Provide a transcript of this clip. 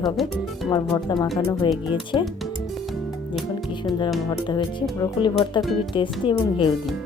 হবে। আমার ভর্তা মাখানো হয়ে গিয়েছে। দেখুন কি সুন্দর আমার ভর্তা হয়েছে। ব্রোকলি ভর্তা খুবই টেস্টি এবং হেলদি।